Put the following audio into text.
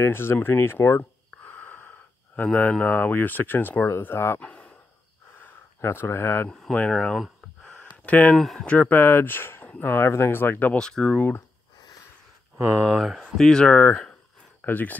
Inches in between each board. And then we use 6-inch board at the top. That's what I had laying around. Tin, drip edge, everything's like double screwed. These are, as you can see,